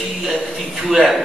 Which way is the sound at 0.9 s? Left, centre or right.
Centre.